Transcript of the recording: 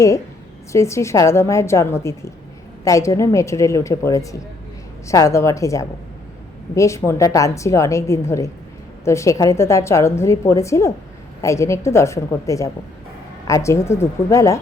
শ্রী শ্রী সারদা মায়ের জন্মতিথি, তাই জন্য মেট্রো রেলে উঠে পড়েছি, সারদা মঠে যাব। বেশ মনটা টানছিল অনেক দিন ধরে, তো সেখানে তো তার চরণধুলি পড়েছিল, তাই জন্য একটু দর্শন করতে যাব। আর যেহেতু দুপুরবেলা।